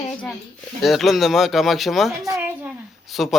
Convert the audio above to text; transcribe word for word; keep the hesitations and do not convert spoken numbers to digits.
ఎట్లుందమ్మా Kamakshamma? Super.